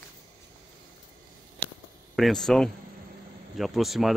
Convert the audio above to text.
Apreensão de aproximadamente.